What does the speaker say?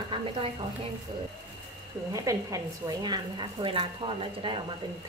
นะคะไม่ต้องให้เขาแห้งเกิน ถึงให้เป็นแผ่นสวยงามนะคะพอเวลาทอดแล้วจะได้ออกมาเป็น